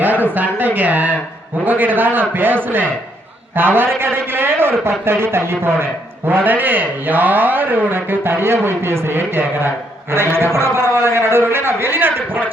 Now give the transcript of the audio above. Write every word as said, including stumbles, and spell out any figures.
ஏது சண்டைங்க? உங்ககிட்ட தான் நான் பேசினேன், டவர் கிடைக்கலன்னு ஒரு பத்தடி தள்ளி போனேன். உடனே யாரு உனக்கு தனியா போய் பேசுறீங்கன்னு கேக்குறாங்க. ஆனா இது கூட பரவாயில்லைங்க நடுவர்களே, நான் வெளிநாட்டுக்கு போன.